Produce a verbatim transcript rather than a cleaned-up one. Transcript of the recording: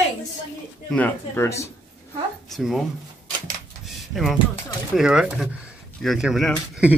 No, birds. Huh? See Mom? Hey, Mom. Oh, sorry. You alright? You're on camera now.